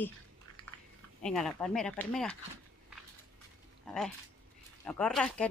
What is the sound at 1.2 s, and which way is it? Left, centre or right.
Speech, centre.